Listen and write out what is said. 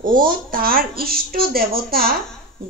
ও তার ইষ্ট দেবতা।